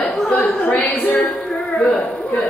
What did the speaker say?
Good, Praiser. Good, good.